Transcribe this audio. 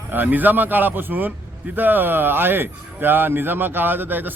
निजामा काळापासून तिथं आहे. त्या निजामा काळाचं त्याचं.